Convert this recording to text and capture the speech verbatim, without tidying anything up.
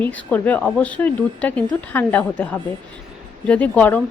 Mix করবে অবশ্যই দুধটা কিন্তু ঠান্ডা হতে হবে। যদি গরম।